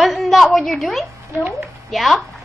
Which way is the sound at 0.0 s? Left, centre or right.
Centre.